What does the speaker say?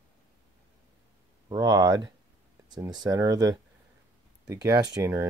rod that's in the center of the gas generator.